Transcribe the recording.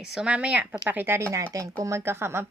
So, mamaya, papakita rin natin kung magka-come up.